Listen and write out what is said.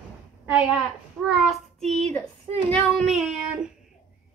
I got Frosty the Snowman.